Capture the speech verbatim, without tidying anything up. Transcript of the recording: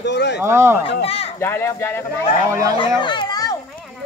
อ๋อ ย้ายแล้วย้ายแล้วครับ อ๋อย้ายแล้ว